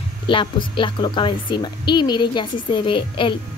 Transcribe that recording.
Las colocaba encima. Y miren, ya así se ve el